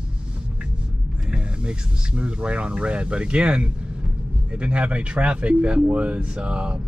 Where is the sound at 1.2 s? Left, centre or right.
Right.